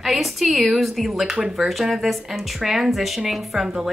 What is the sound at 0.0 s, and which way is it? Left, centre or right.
A woman's voice, centre.